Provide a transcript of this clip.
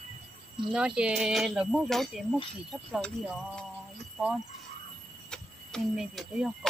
Nó chỉ là mua rau chỉ mua chỉ sắp rồi thì con nên mình chỉ tôi.